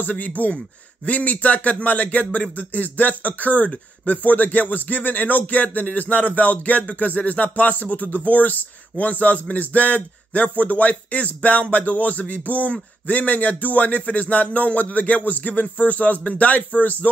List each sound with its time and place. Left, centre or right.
0.0 s a man's voice: left